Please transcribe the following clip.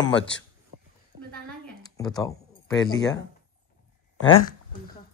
चम्मच। बताना क्या है? बताओ, पहेली है। हैं?